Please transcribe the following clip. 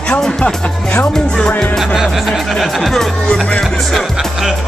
Hellmann's brand. Miracle Whip, man, what's up?